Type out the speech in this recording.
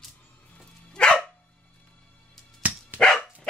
(no speech)